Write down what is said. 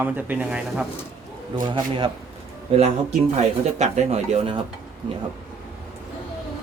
มันจะเป็นยังไงนะครับ ดูนะครับนี่ครับ เวลาเขากินไผ่เขาจะกัดได้หน่อยเดียวนะครับ เนี่ยครับ